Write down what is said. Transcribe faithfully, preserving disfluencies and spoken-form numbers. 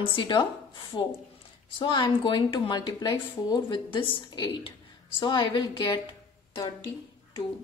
Consider four. So I am going to multiply four with this eight. So I will get thirty-two.